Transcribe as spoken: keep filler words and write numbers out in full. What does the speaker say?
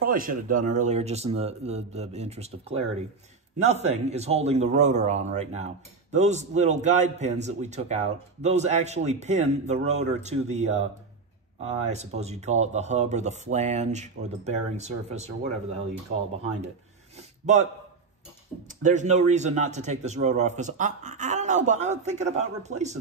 Probably should have done earlier, just in the, the, the interest of clarity. Nothing is holding the rotor on right now. Those little guide pins that we took out, those actually pin the rotor to the, uh, I suppose you'd call it the hub or the flange or the bearing surface or whatever the hell you'd call it behind it. But there's no reason not to take this rotor off, because I, I don't know, but I'm thinking about replacing